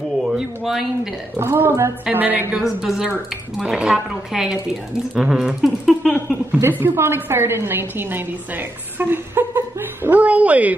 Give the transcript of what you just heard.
You wind it. Oh, that's fun. And then it goes berserk with a capital K at the end. This coupon expired in 1996. We're only